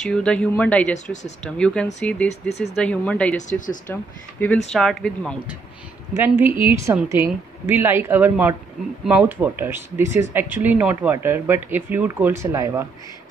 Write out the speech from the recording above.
You the human digestive system. You can see this. This is the human digestive system. We will start with mouth. When we eat something, we like our mouth waters. This is actually not water but a fluid called saliva.